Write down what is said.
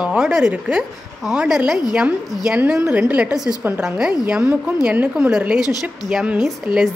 Order இருக்குது. ஆர்டரில் M என்னன்னு ரெண்டு லெட்டர்ஸ் யூஸ் பண்ணுறாங்க. எம்முக்கும் என்னுக்கும் உள்ள relationship M is less.